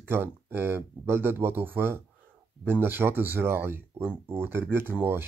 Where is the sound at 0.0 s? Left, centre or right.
Right.